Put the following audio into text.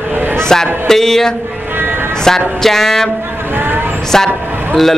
សត្វទា សត្វចាប សត្វល